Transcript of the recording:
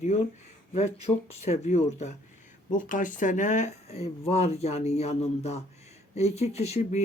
Ve çok seviyor da. Bu kaç sene var yani yanında. İki kişi bir.